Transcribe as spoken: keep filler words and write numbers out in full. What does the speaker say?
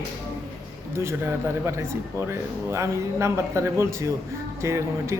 দুইশো টাকা তারে পাঠাইছি। পরে ও আমি নাম্বার তারে বলছি ও যে এরকম ঠিক।